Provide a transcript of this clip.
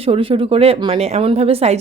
সরু সরু করে মানে এমনভাবে সাইজ।